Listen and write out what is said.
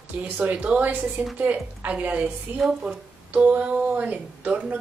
Que sobre todo él se siente agradecido por todo el entorno.